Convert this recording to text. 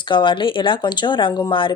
ఇలా కొంచెం రంగు మారి.